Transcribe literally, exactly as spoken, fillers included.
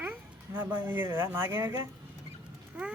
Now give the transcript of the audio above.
నా బ- నీకు తెలియదా? నాకేమెరక?